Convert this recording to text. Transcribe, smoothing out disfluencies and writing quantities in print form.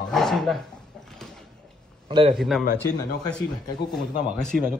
Khay sim đây. Đây là thì nằm ở trên là nó khay sim này. Cái cuối cùng chúng ta mở khay sim này.